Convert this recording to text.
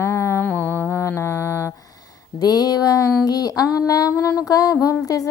मोहना. देवंगी आला म्हणून काय बोलतेस?